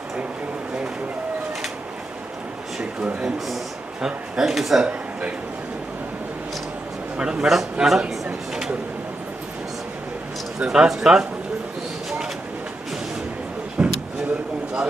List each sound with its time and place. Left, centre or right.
3.2 s speech: centre
4.8 s speech: right
7.2 s a man's voice: centre
10.6 s a man's voice: centre
13.8 s a sound: centre